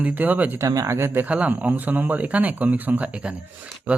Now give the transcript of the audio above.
দিতে হবে, যেটা আমি আগে দেখালাম, অংশ নম্বর এখানে, ক্রমিক সংখ্যা এখানে। এবার।